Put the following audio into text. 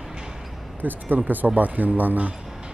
Tô escutando o pessoal batendo lá na.